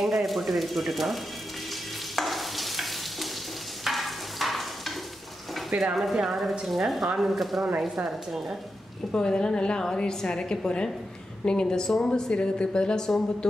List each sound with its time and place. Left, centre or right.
0.0 s speech: centre
2.1 s stir: centre
5.9 s speech: centre
9.1 s a woman's voice: left